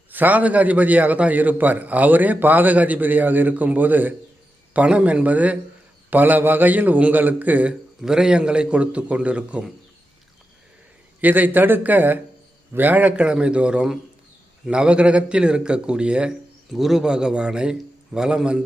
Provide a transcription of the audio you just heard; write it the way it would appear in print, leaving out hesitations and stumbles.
சாதக அதிபதியாக தான் இருப்பார். அவரே பாதக அதிபதியாக இருக்கும்போது பணம் என்பது பல வகையில் உங்களுக்கு விரயங்களை கொடுத்து கொண்டிருக்கும். இதை தடுக்க வியாழக்கிழமை தோறும் நவகிரகத்தில் இருக்கக்கூடிய குரு பகவானை வலம் வந்து.